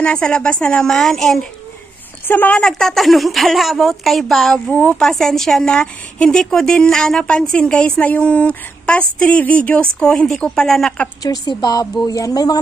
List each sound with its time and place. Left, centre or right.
0.0 s a woman's voice: centre
2.2 s a woman's voice: left
2.6 s a woman's voice: centre
4.6 s a woman's voice: centre
11.2 s speech: left